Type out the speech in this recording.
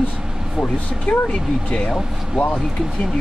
For his security detail while he continued.